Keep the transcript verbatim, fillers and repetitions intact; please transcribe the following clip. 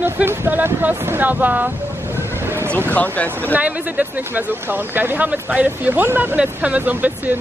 Nur fünf Dollar kosten, aber... So count geil sind wir. Nein, wir sind jetzt nicht mehr so count geil. Wir haben jetzt beide vierhundert und jetzt können wir so ein bisschen